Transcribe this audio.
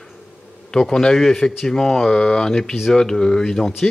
Donc on a eu effectivement un épisode identique.